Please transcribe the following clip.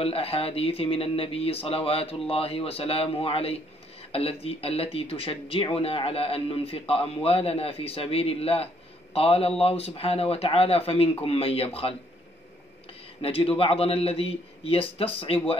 والأحاديث من النبي صلوات الله وسلامه عليه التي تشجعنا على أن ننفق أموالنا في سبيل الله. قال الله سبحانه وتعالى: فمنكم من يبخل. نجد بعضنا الذي يستصعب.